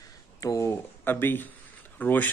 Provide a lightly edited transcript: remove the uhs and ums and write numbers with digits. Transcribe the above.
तो अभी रोशन।